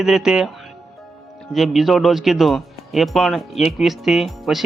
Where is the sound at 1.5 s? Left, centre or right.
Centre.